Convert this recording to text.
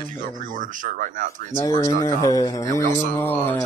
If you go pre-order the shirt right now at 3ncmerch.com, and we also